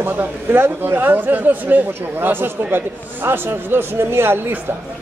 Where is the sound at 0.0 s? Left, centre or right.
Right.